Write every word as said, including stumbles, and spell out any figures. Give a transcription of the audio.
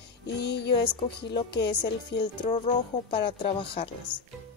Y yo escogí lo que es el fieltro rojo para trabajarlas.